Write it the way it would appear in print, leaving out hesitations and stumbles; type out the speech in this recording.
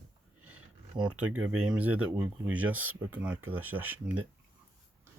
Orta göbeğimize de uygulayacağız. Bakın arkadaşlar, şimdi.